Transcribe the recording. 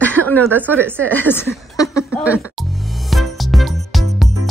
No, that's what it says. Oh.